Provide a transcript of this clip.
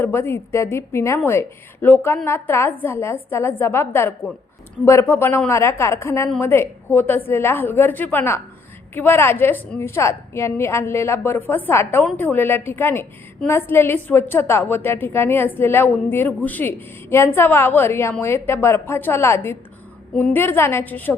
सरबत इत्यादी पिण्यामुळे लोकांना त्रास झाल्यास त्याला जबाबदार कोण? बर्फ बनवणाऱ्या कारखान्यांमध्ये होत असलेला हलगर्जीपणा किंवा राजेश निषाद यांनी आणलेला बर्फ साठवून ठेवलेल्या ठिकाणी नसलेली स्वच्छता व त्या ठिकाणी असलेल्या उंदीर, घुशी यांचा वावर यामुळे त्या बर्फाच्या लादीत उंदीर जाण्याची.